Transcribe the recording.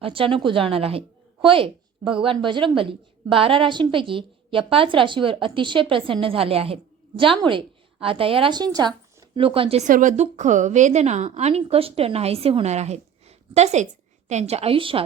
अचानक उजळणार आहे. होय, भगवान बजरंगबली 12 राशींपैकी या 5 राशीवर अतिशय प्रसन्न झाले आहेत, ज्यामुळे आता या राशींच्या लोकांचे सर्व दुःख, वेदना आणि कष्ट नाहीसे होणार आहेत. तसेच त्यांच्या आयुष्यात.